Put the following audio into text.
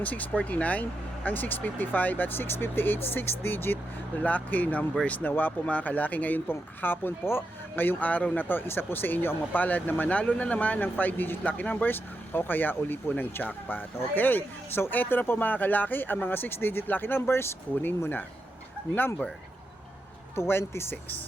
649, ang 655 at 658 6-digit lucky numbers. Nawa po mga kalaki, ngayon pong hapon po, ngayong araw na to, isa po sa inyo ang mapalad na manalo na naman ng 5-digit lucky numbers o kaya uli po ng jackpot. Okay, so eto na po mga kalaki, ang mga 6-digit lucky numbers, kunin mo na. Number 26.